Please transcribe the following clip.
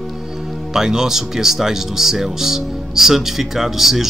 Pai nosso que estais nos céus, santificado seja